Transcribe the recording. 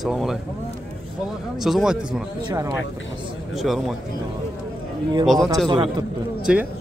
Assalomu alaykum. Necha so'm aytdingiz buni? 3,5 aytibmiz. 3,5 aytdingiz. Bozor necha so'rab turibdi. Nechaga?